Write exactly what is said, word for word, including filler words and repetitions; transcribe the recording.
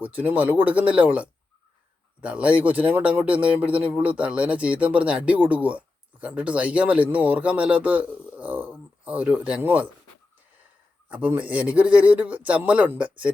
കൊച്ചിന് മുല കൊടുക്കുന്നില്ല അവള്. തള്ള ഈ കൊച്ചിനെ കൊണ്ട് അങ്ങോട്ട് ചെന്ന് കഴിയുമ്പോഴത്തേനും ഇവള് തള്ളേനെ ചീത്തയും പറഞ്ഞ് അടി കൊടുക്കുക. കണ്ടിട്ട് സഹിക്കാൻ മേല, ഇന്നും ഓർക്കാൻ മേലാത്ത ഒരു രംഗമാണ് അത്. അപ്പം എനിക്കൊരു ചെറിയൊരു ചമ്മലുണ്ട്. ശരി.